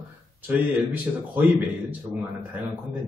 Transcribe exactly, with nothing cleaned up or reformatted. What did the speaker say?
저희 엘비씨에서 거의 매일 제공하는 다양한 컨텐츠.